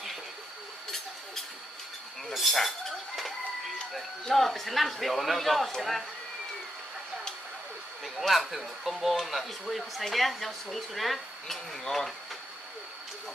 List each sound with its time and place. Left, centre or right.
2.3 s speech: centre
4.3 s speech: centre
8.0 s speech: centre